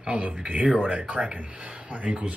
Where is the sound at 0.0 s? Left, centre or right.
Right.